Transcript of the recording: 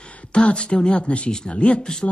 Tāds tev neatnesīs ne lietus.